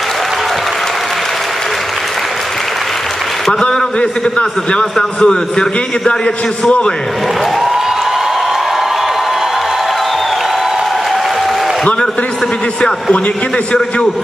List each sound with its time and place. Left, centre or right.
3.6 s a man's voice: left